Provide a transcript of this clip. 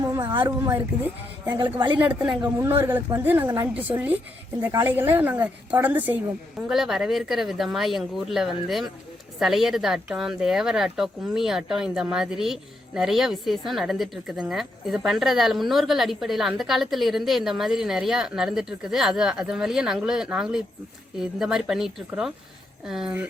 ஆர்வமாக இருக்குது. எங்களுக்கு வழி நடத்தின எங்கள் முன்னோர்களுக்கு வந்து நாங்கள் நன்றி சொல்லி இந்த கலைகளை நாங்கள் தொடர்ந்து செய்வோம். உங்களை வரவேற்கிற விதமாக எங்கள் ஊரில் வந்து சலையர்தாட்டம், தேவராட்டம், கும்மி ஆட்டம் இந்த மாதிரி நிறைய விசேஷம் நடந்துட்டு இருக்குதுங்க. இது பண்ணுறதால முன்னோர்கள் அடிப்படையில் அந்த காலத்துல இருந்தே இந்த மாதிரி நிறையா நடந்துட்டு இருக்குது. அது வழியாக நாங்களும் இந்த மாதிரி பண்ணிட்டு இருக்கிறோம்.